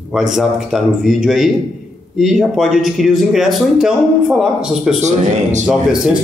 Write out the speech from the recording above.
WhatsApp que está no vídeo aí, e já pode adquirir os ingressos ou então falar com essas pessoas, os alpestrenses.